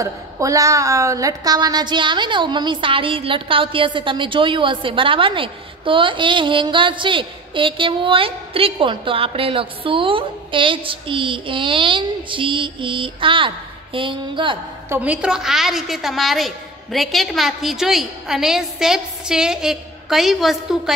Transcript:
ઓલા લટકાવવાના જે આવે ને, મમ્મી સાડી લટકાવતી હશે, તમે જોયું હશે, બરાબર ને? તો એ હેંગર છે એ કેવું હોય? ત્રિકોણ. તો આપણે લખશું HENGER, hanger. તો મિત્રો, આ રીતે તમારે બ્રેકેટમાંથી જોઈ અને શેપ્સ છે એ કઈ વસ્તુ.